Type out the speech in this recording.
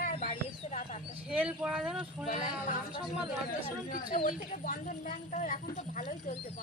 বাড়ি এসে রাত 8টা। ছেল পড়া যেন শোনে না, মান সম্মান লজ্জা শরম কিছু ওর থেকে বন্ধন ব্যাংকটা এখন তো ভালোই চলছে।